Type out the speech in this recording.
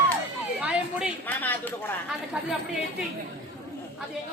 வாய முடி. மாமா, துட்டு கூட. அந்த கதையை அப்படியே ஏத்தி அது எங்க?